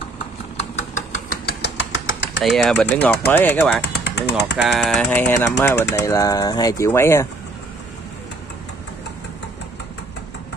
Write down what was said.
Đây bình nước ngọt mới nha các bạn, nước ngọt 225 á, bình này là 2 triệu mấy ha.